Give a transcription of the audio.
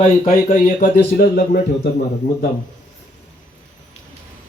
काही काही काही एकादशीलाच लग्न ठेवतात महाराज मुद्दाम.